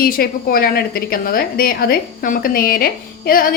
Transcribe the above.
ഈ ഷേപ്പ് കോലാണ് എടുത്തിരിക്കുന്നത്. അത് നമുക്ക് നേരെ.